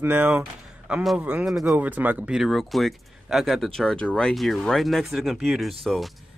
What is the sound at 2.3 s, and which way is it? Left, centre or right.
Speech, centre.